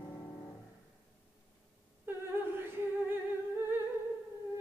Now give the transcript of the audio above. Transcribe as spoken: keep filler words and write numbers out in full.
Perché.